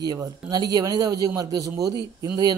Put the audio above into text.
நடிகை வனிதா விஜயகுமார் பேசும்போது, இன்றைய